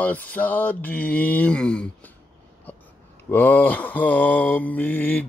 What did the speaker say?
חסדים.